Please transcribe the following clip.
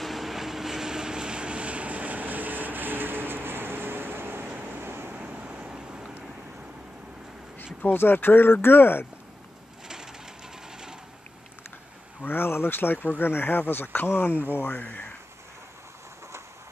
She pulls that trailer good. Well, it looks like we're going to have us a convoy.